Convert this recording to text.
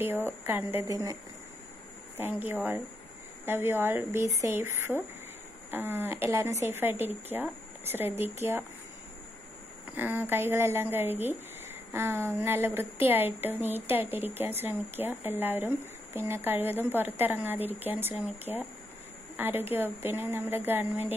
Video കണ്ടതിന്. Thank you all, love you all, be safe. എല്ലാവരും സേഫായിട്ടിരിക്കുക, ശ്രദ്ധിക്കുക, കൈകളെല്ലാം കഴുകി നല്ല വൃത്തിയായിട്ട് നീറ്റായിട്ടിരിക്കാൻ ശ്രമിക്കുക എല്ലാവരും. പിന്നെ കഴിവതും പുറത്തിറങ്ങാതിരിക്കാൻ ശ്രമിക്കുക. ആരോഗ്യവകുപ്പിന്, നമ്മുടെ ഗവൺമെൻറ്റിന്.